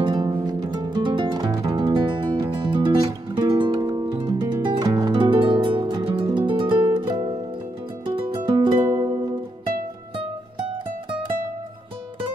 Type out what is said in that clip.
(no speech)